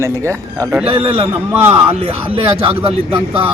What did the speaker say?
ನಿಮಗೆ ಆಲ್ರೆಡಿ? ಇಲ್ಲ ಇಲ್ಲ ಇಲ್ಲ, ನಮ್ಮ ಅಲ್ಲಿ ಹಲ್ಲೆಯ ಜಾಗದಲ್ಲಿದ್ದಂಥ.